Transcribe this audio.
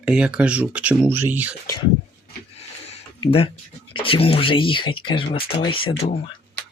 Я кажу, к чому вже їхати? Да? К чому вже їхати, кажу, оставайся дома.